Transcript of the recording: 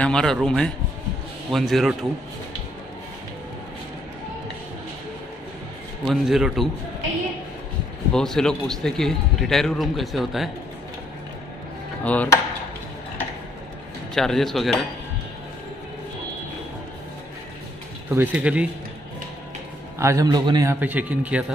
हमारा रूम है 102 102। बहुत से लोग पूछते हैं कि रिटायरिंग रूम कैसे होता है और चार्जेस वगैरह। तो बेसिकली आज हम लोगों ने यहाँ पे चेक इन किया था।